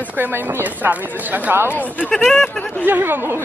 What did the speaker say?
S kojima im nije sram izaći na kavu. Ja imam.